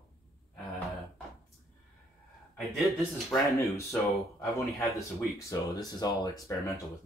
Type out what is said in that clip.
This is brand new, so I've only had this a week, so this is all experimental with